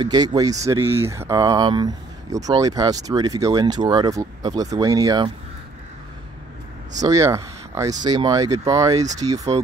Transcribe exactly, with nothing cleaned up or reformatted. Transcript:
Gateway city. Um, you'll probably pass through it if you go into or out of, of Lithuania. So yeah, I say my goodbyes to you folks.